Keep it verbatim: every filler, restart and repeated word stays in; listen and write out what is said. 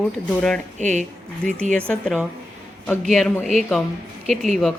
ધોરણ એક, દ્વિતીય સત્ર, અગિયારમો એકમ, કેટલી વખત.